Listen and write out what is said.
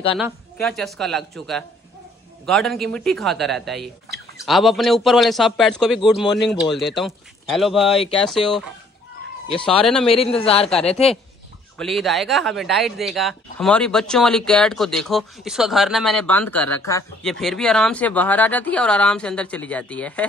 का ना क्या चस्का लग चुका है, गार्डन की मिट्टी खाता रहता है ये। अब अपने ऊपर वाले सब पेट्स को भी गुड मॉर्निंग बोल देता हूँ। हेलो भाई कैसे हो? ये सारे ना मेरे इंतजार कर रहे थे, वलीद आएगा हमें डाइट देगा। हमारी बच्चों वाली कैट को देखो, इसका घर ना मैंने बंद कर रखा है, ये फिर भी आराम से बाहर आ जाती है और आराम से अंदर चली जाती है।